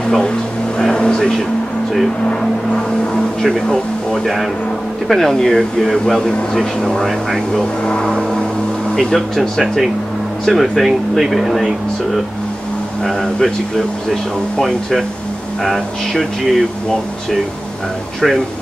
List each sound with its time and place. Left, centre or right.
0.0 s speech: centre
3.4 s speech: centre
7.8 s speech: centre
8.1 s a sound: centre
9.1 s speech: centre
14.6 s speech: centre